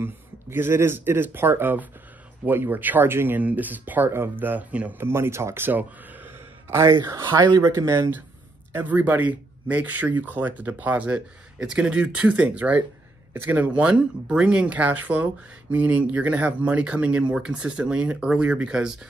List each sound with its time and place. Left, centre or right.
0.0 s speech: right
5.0 s speech: right
5.7 s a sound: right
6.8 s speech: right
7.2 s speech: right
7.6 s speech: right
8.7 s speech: right